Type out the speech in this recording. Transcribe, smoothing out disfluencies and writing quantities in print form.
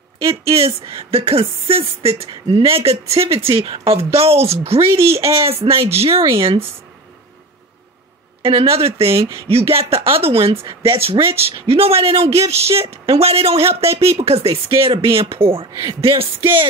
It is the consistent negativity of those greedy ass Nigerians. And another thing, you got the other ones that's rich. You know why they don't give shit and why they don't help their people? Because they scared of being poor. They're scared.